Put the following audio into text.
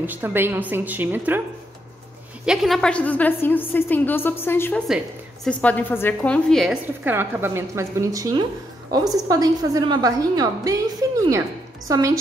Também 1 centímetro. E aqui na parte dos bracinhos vocês têm duas opções de fazer. Vocês podem fazer com viés para ficar um acabamento mais bonitinho, ou vocês podem fazer uma barrinha, ó, bem fininha, somente.